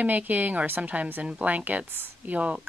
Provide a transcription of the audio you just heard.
Making, or sometimes in blankets, you'll